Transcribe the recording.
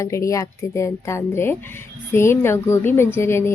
Ready ಆಗ್ತಿದೆ ಅಂತ ಅಂದರೆ, ಸೇಮ್ ನಾವು ಗೋಬಿ ಮಂಚೂರಿಯನ್.